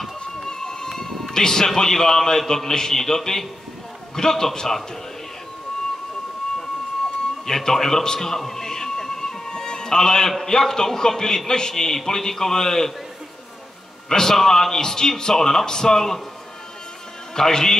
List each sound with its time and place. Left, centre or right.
0.5 s a sound: centre
1.3 s a man's voice: centre
7.4 s a sound: centre
9.6 s music: left
10.4 s a man's voice: centre
14.0 s a man's voice: centre
17.4 s a man's voice: centre